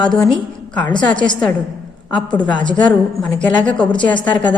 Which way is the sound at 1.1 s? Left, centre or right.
Centre.